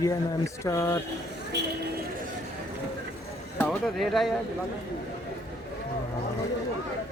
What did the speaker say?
Hamster. ওটা red eye.